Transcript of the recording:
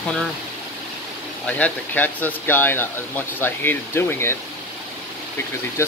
Hunter, I had to catch this guy, and as much as I hated doing it, because he just